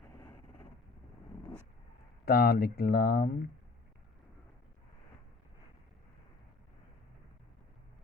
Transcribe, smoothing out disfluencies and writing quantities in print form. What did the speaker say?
তা লিখলাম।